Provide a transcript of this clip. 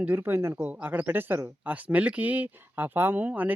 దూరిపోయింది అనుకో, అక్కడ పెట్టేస్తారు. ఆ స్మెల్కి ఆ పాము అనేది.